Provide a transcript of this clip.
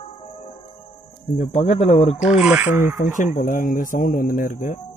இங்கே பக்கத்தில் ஒரு கோவிலில் ஃபங்க்ஷன் போல், அங்கே சவுண்டு வந்துன்னே இருக்குது.